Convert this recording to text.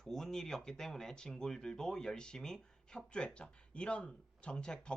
좋은 일이었기 때문에 진골들도 열심히 협조했죠. 이런 정책.